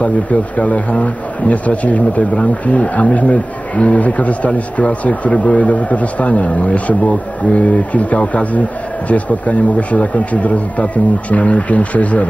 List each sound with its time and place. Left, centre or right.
0.0 s speech: left